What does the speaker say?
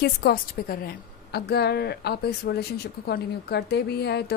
किस कॉस्ट पे कर रहे हैं। अगर आप इस रिलेशनशिप को कंटिन्यू करते भी हैं तो।